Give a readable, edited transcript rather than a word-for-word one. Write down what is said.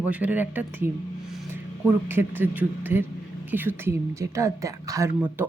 বছরের একটা থিম, কুরুক্ষেত্রের যুদ্ধের কিছু থিম, যেটা দেখার মতো।